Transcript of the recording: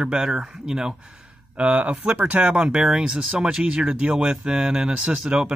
Better, you know. A flipper tab on bearings is so much easier to deal with than an assisted open.